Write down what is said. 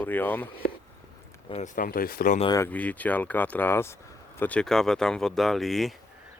Orion. Z tamtej strony, jak widzicie, Alcatraz. Co ciekawe, tam w oddali.